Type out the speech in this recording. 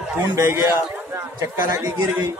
खून बह गया, चक्कर आके गिर गई।